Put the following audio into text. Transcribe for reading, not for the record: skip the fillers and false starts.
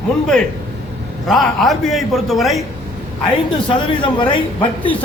முன்பு RBI பொறுத்தவரை 5% வரை வட்டி.